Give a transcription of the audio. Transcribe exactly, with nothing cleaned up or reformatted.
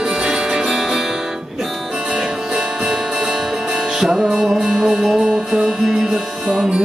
Shadow on the wall tells me the sun.